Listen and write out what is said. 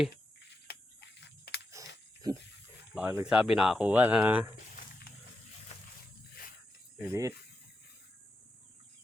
Baka nagsabi nakakuha na. Liit.